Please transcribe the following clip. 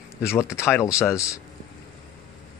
Is what the title says.